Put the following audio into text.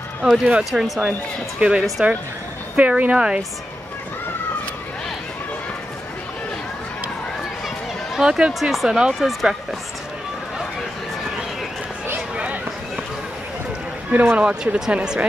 Oh, do not turn sign. That's a good way to start. Very nice. Welcome to Sunalta's breakfast. We don't want to walk through the tennis, right?